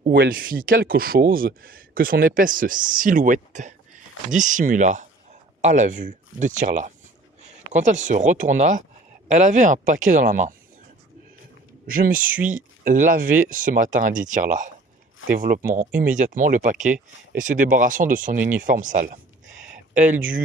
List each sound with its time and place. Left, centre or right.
0.1 s speech: right
11.9 s speech: right